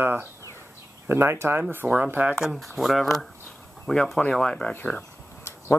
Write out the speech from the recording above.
At nighttime, if we're unpacking, whatever, we got plenty of light back here. One